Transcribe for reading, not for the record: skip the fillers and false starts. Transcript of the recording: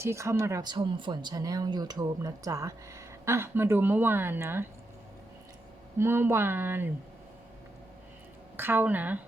ที่เข้ามารับชมฝน Channel YouTube นะจ๊ะ อ่ะ มาดูเมื่อวานนะ เมื่อวาน เข้านะ